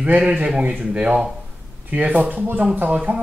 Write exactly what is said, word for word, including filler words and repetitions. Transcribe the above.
기회를 제공해 준대요. 뒤에서 to부정사가 형용.